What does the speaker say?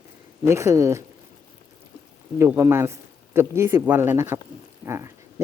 นี่คือ อยู่ประมาณเกือบ20 วันแล้วนะครับ